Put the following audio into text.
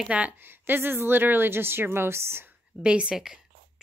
Like that. This is literally just your most basic.